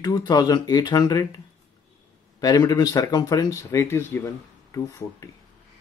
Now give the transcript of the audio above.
2800, perimeter means circumference, rate is given 240.